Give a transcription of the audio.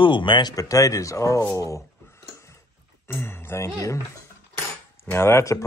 Ooh, mashed potatoes. Oh, thank you. Now that's a